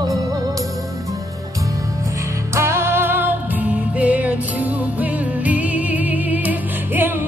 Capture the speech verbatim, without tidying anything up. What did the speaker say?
I'll be there to believe in.